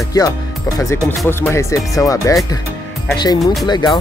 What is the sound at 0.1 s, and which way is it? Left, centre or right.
Speech, left.